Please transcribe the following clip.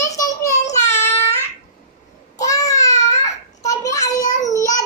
Tapi.